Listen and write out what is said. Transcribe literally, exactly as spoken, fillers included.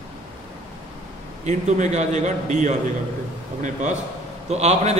Into में क्या आ जाएगा, डी आ जाएगा बेटे अपने पास। तो आपने।